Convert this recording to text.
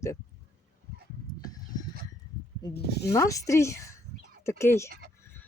Настрій такий.